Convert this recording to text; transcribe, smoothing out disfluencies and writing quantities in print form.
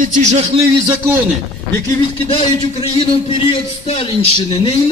Ці жахливі закони, які відкидають Україну в період Сталінщини, не